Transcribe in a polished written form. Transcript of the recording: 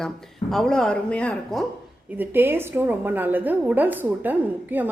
அவ்வளோ அருமையாக இருக்கும். இது டேஸ்ட்டும் ரொம்ப நல்லது. உடல் சூட்டை முக்கியமாக.